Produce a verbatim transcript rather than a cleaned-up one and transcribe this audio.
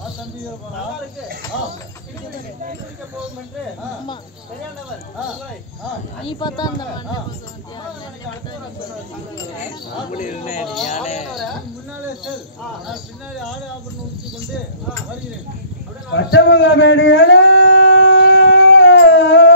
தம்பி நீ பார்த்தா அந்த முன்னாலே செல், நான் பின்னாடி ஆடை ஆபரணம் உடுத்திக் கொண்டு வருகிறேன். பச்சைமுக மேடியலே.